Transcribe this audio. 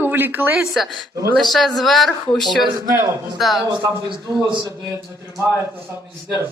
Увліклися лише зверху, що Поверхнево, поверхнево там, де здулося, де не тримає, то там і здерли.